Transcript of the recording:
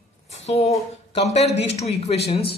So compare these two equations.